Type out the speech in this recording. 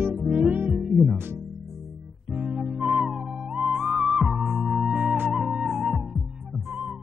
ఇది నాకు.